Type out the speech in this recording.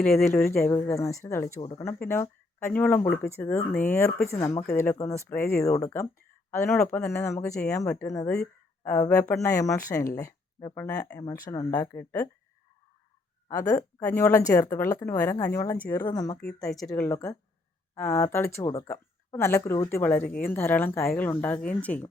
ഏതെങ്കിലും ഒരു ജൈവ കീടനാശിനി തളിച്ച് കൊടുക്കണം. പിന്നെ കഞ്ഞിവെള്ളം പുളിപ്പിച്ചത് നേർപ്പിച്ച് നമുക്കിതിലൊക്കെ ഒന്ന് സ്പ്രേ ചെയ്ത് കൊടുക്കാം. അതിനോടൊപ്പം തന്നെ നമുക്ക് ചെയ്യാൻ പറ്റുന്നത് വേപ്പെണ്ണ എമൾഷൻ ഇല്ലേ, വേപ്പെണ്ണ എമൾഷൻ ഉണ്ടാക്കിയിട്ട് അത് കഞ്ഞിവെള്ളം ചേർത്ത്, വെള്ളത്തിന് പകരം കഞ്ഞിവെള്ളം ചേർത്ത് നമുക്ക് ഈ തൈച്ചെടികളിലൊക്കെ തളിച്ച് കൊടുക്കാം. അപ്പോൾ നല്ല ഗ്രോത്ത് വളരുകയും ധാരാളം കായ്കൾ ഉണ്ടാകുകയും ചെയ്യും.